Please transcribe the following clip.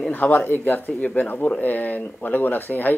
In habaar ay gaartay iyo been abuur waa laga wanaagsan yahay.